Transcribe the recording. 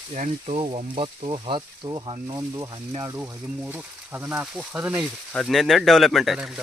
8, 9, 10, 11, 12, 13, 14, 15. 15ನೇ development ಆಯ್ತು.